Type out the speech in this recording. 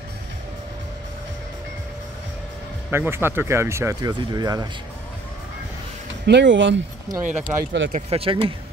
Meg most már tök elviselhető az időjárás. Na jó van, nem érek rá itt veletek fecsegni.